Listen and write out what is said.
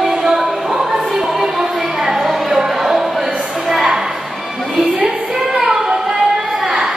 年の日本橋ポケモンセンター東京がオープンしてから20周年を迎えました。